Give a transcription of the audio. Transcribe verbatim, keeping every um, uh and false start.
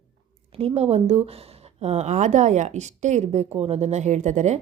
ನಿಮ್ಮ ಒಂದು ಆದಾಯ ಇಷ್ಟೇ ಇರಬೇಕು ಅನ್ನೋದನ್ನು ಹೇಳ್ತಾ ಇದ್ದಾರೆ.